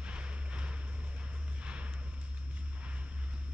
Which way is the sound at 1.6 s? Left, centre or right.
Right.